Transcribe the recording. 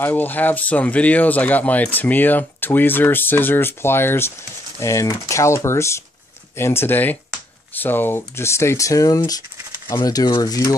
I will have some videos. I got my Tamiya tweezers, scissors, pliers, and calipers in today. So just stay tuned. I'm going to do a review.